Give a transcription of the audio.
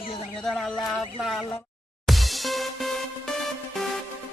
আল্লাহ আল্লাহ আল্লাহ।